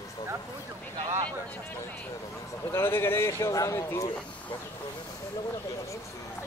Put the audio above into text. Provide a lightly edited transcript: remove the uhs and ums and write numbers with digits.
Vosotros lo que queréis es que os grabe el tío.